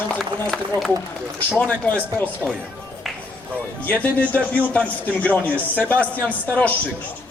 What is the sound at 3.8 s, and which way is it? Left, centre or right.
Speech, centre.